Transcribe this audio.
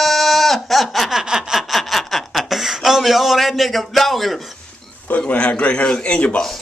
I'll be on that nigga dogging him. Fuck around, have gray hairs in your balls.